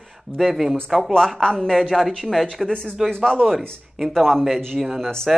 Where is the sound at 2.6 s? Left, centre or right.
Centre.